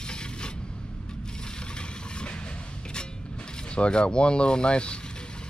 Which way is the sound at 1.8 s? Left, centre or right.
Left.